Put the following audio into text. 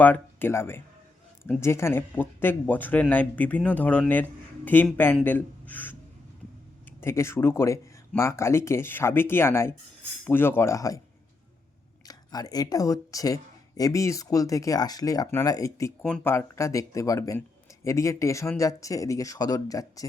Park ক্লাবে, যেখানে প্রত্যেক বছরের ন্যায় বিভিন্ন ধরনের থিম প্যান্ডেল থেকে শুরু করে মা কালীকে সাবেকিয়ানায় পুজো করা হয়। আর এটা হচ্ছে এবি স্কুল থেকে আসলে আপনারা এই ত্রিকোণ পার্কটা দেখতে পারবেন। এদিকে স্টেশন যাচ্ছে, এদিকে সদর যাচ্ছে।